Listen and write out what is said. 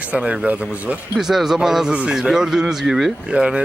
Tane evladımız var. Biz her zaman hazırız. Hayırlısıyla. Gördüğünüz gibi. Yani.